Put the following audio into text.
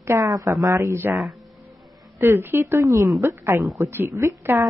Vika và Marija. Từ khi tôi nhìn bức ảnh của chị Vika.